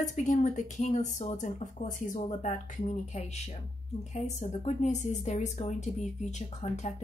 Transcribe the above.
Let's begin with the King of Swords, and of course he's all about communication. Okay, so the good news is there is going to be future contact.